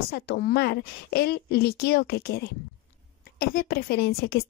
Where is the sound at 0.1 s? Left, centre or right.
Left.